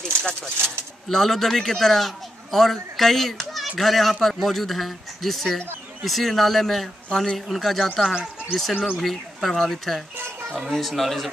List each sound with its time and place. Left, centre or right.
0.0 s speech: centre
7.1 s a man's voice: centre
7.3 s speech: centre